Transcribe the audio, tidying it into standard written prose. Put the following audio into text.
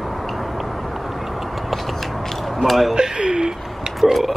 Miles. Bro.